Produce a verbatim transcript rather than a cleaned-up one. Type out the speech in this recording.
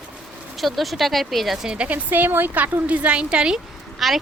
চোদ্দোশো টাকায় পেয়ে যাচ্ছেন। দেখেন, সেম ওই কার্টুন ডিজাইনটারই আরেক।